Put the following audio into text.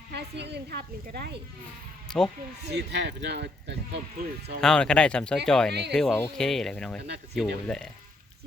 ทาสีอื่นทับนี่ก็ได้ โอ้ สีแท้พี่น้องแต่ความพื้นซอง เฮาน่ะก็ได้ส่ำสาวจ่อยนี่คือว่าโอเคแหละพี่น้องเอ้ย อยู่แหละ